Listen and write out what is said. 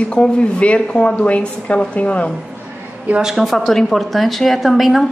Conviver com a doença que ela tem ou não. Eu acho que um fator importante é também não